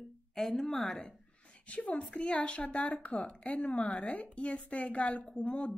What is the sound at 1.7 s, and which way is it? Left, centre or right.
A woman's voice, left.